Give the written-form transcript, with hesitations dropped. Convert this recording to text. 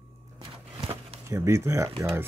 Can't beat that, guys.